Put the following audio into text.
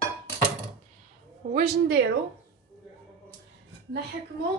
واش نديرو؟ نحكمو.